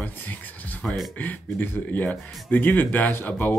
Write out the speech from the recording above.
I don't know why, yeah, they give a dash about.